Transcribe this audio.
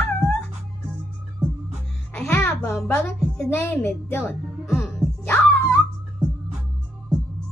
I have a brother. His name is Dylan. Yeah.